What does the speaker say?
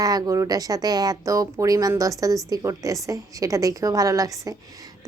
গরুটার সাথে এত পরিমাণ দস্তাদস্তি করতেছে, সেটা দেখেও ভালো লাগছে। তো।